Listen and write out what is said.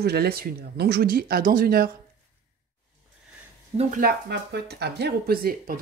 Je la laisse une heure. Donc je vous dis à dans une heure. Donc là, ma pâte a bien reposé pendant